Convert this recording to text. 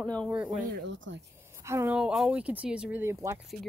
Don't know where it went. What did it look like? I don't know. All we could see is really a black figure.